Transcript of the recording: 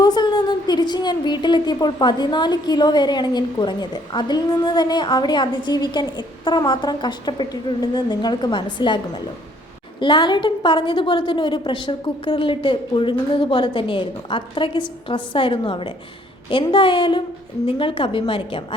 ബോസിൽ നിന്നും തിരിച്ച് ഞാൻ വീട്ടിലെത്തിയപ്പോൾ 14 കിലോ വരെയാണ് ഞാൻ കുറഞ്ഞത്. അതിൽ നിന്ന് തന്നെ അവിടെ അതിജീവിക്കാൻ എത്രമാത്രം കഷ്ടപ്പെട്ടിട്ടുണ്ടെന്ന് നിങ്ങൾക്ക് മനസ്സിലാകുമല്ലോ. ലാലേട്ടൻ പറഞ്ഞതുപോലെ തന്നെ ഒരു പ്രഷർ കുക്കറിലിട്ട് പുഴുങ്ങുന്നത് പോലെ തന്നെയായിരുന്നു. അത്രയ്ക്ക് സ്ട്രെസ്സായിരുന്നു അവിടെ. എന്തായാലും നിങ്ങൾക്ക് അഭിമാനിക്കാം.